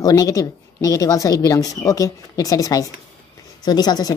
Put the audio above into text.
Oh, negative, negative also it belongs. Okay, it satisfies. So this also.